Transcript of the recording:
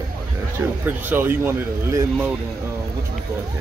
That's true. I'm pretty sure he wanted a little more than what you call it.